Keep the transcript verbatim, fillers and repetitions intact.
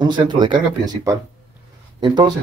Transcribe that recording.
Un centro de carga principal. Entonces,